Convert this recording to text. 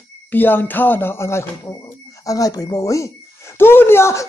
Piangthakna a ngai poimoh hi. Tuni a